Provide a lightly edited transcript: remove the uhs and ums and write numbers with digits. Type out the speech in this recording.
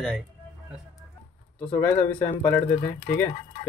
जाए। तो so guys अब इसे हम पलट देते हैं, ठीक है।